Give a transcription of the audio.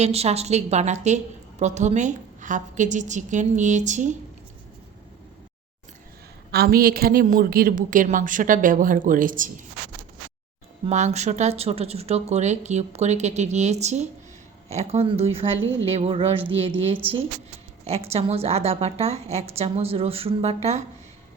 Chicken shashlik বানাতে প্রথমে half KG chicken নিয়েছি। আমি এখানে মুরগির বুকের মাংসটা ব্যবহার করেছি। মাংসটা ছোট ছোট করে কিউব করে কেটে নিয়েছি। এখন দুই ফালি লেবুর রস দিয়ে দিয়েছি, 1 চামচ আদা বাটা, 1 চামচ রসুন বাটা।